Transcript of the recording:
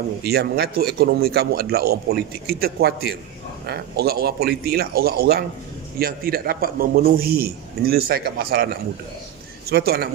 Yang mengatur ekonomi kamu adalah orang politik. Kita khawatir. Ha? Orang-orang politik lah, orang-orang yang tidak dapat memenuhi, menyelesaikan masalah anak muda. Sebab tu anak